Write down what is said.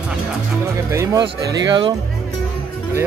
Esto es lo que pedimos, el hígado.